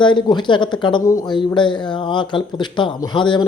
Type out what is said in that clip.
എന്തായാലും ഗുഹയ്ക്കകത്ത് കടന്നു. ഇവിടെ ആ കൽപ്രതിഷ്ഠ മഹാദേവൻ.